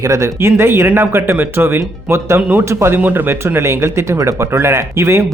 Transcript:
இந்த இரண்டாம் கட்ட மெட்ரோவில் மொத்தம் 113 மெட்ரோ நிலையங்கள் திட்டமிடப்பட்டுள்ளன. இவை